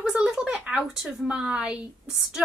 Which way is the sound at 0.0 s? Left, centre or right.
Centre.